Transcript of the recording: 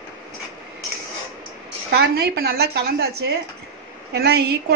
பாருங்க, இப்போ நல்லா கலந்தாச்சு. எல்லாம் ஈக்குவல்.